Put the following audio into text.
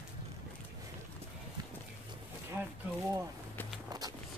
I can't go on.